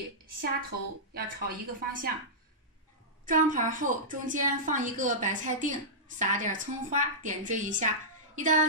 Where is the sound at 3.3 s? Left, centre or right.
Right.